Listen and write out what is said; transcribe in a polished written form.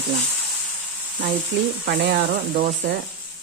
நான் இட்லி, பணியாரம், தோசை.